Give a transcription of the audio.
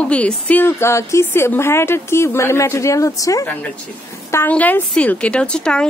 খুবই সিল্ক। কি ভাইয়া, এটা কি মানে ম্যাটেরিয়াল হচ্ছে? টাঙ্গাইল সিল্ক। এটা হচ্ছে।